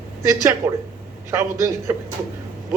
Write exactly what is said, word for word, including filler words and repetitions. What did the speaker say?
ইচ্ছা করে শাহাবুদ্দিন সাহেবকে।